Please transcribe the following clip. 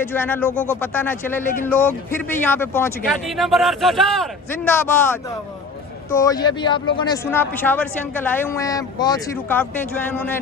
जो है ना लोगों को पता ना चले, लेकिन लोग फिर भी यहाँ पे पहुँच गए। कैदी नंबर 804 जिंदाबाद। तो ये भी आप लोगों ने सुना, पेशावर से अंकल आए हुए हैं, बहुत सी रुकावटें जो हैं उन्होंने।